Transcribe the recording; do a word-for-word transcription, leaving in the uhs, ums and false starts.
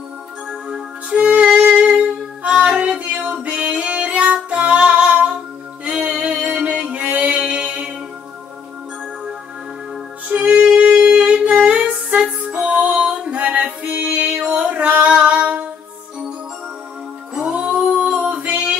Ce ard iubirea ta în ei? Cine să-ți spună înfiorați cuvinte?